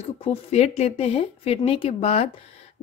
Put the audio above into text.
इसको खूब फेंट लेते हैं। फेंटने के बाद।